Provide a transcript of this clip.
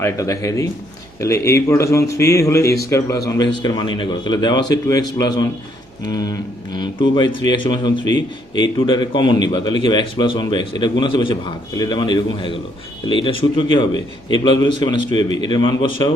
আরেকটা দেখাই দিই। তাহলে এই পুরোটা সমান থ্রি হলে a square plus one by square মান নির্ণয় করো। তাহলে দেওয়া আছে two x plus one, two by three x সমান সমান থ্রি। এই টুটারে কমন নিবা, তাহলে কি হবে? X plus one by x, এটা গুণ আছে, বসে ভাগ। তাহলে এটা মান এরকম হয়ে গেল। তাহলে এটা সূত্র কি হবে? A plus b square minus two a b। এটার মান বসাও।